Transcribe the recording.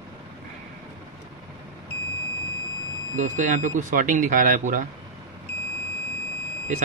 दोस्तों यहाँ पे कुछ शॉर्टिंग दिखा रहा है पूरा। ये।